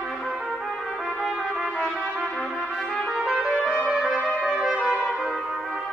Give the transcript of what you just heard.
(no speech)